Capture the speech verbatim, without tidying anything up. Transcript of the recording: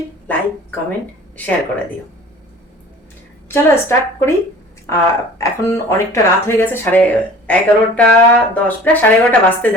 Like, comment, share করে দিও। চলো স্টার্ট করি। এখন অনেকটা রাত হয়ে গেছে, সাড়ে এগারোটা দশ, প্রায় সাড়ে এগারোটা বাজতে।